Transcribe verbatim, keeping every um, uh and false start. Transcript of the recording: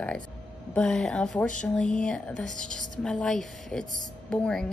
Guys. But unfortunately, that's just my life. It's boring.